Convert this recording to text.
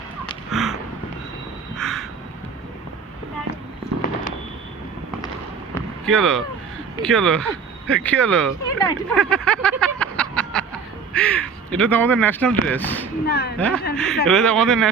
কি হলো, কি হলো, কি হলো? এটা তো আমাদের ন্যাশনাল ড্রেস। না। হ্যাঁ, এটা তো আমাদের।